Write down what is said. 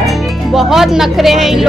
बहुत नखरे हैं इन।